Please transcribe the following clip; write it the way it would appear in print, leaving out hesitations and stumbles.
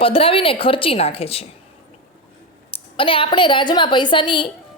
પધરાવીને ખર્ચી નાખે છે અને આપણે રાજમાં પૈસાની.